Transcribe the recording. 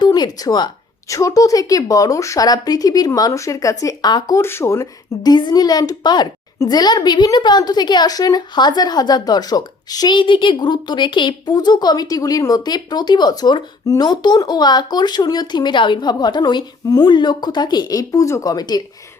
কার্টুনের ছোঁয়া। ছোট থেকে বড় সারা পৃথিবীর মানুষের কাছে আকর্ষণ ডিজনিল্যান্ড পার্ক। জেলার বিভিন্ন প্রান্ত থেকে আসেন হাজার হাজার দর্শক। সেই দিকে গুরুত্ব রেখে পুজো কমিটিগুলির মধ্যে প্রতি বছর নতুন ও আকর্ষণীয় থিমের আবির্ভাব ঘটানোই মূল লক্ষ্য থাকে এই পুজো কমিটির।